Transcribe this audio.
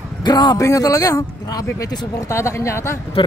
Grabe nga talaga. Grabe pa ito suportada kanyata.